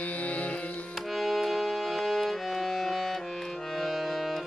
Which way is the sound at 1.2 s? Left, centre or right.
Centre.